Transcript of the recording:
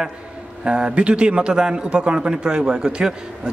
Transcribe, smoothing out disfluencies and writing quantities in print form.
विद्युतीय मतदान उपकरण पनि प्रयोग भएको थियो।